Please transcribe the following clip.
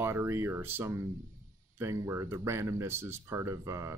Lottery or some thing where the randomness is part of